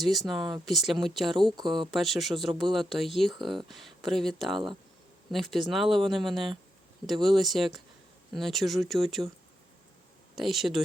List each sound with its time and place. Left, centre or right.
0.0 s speech: centre
1.5 s speech: centre
1.9 s speech: centre
10.3 s speech: centre